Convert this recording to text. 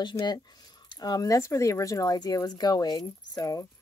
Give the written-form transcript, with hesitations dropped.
That's where the original idea was going. So.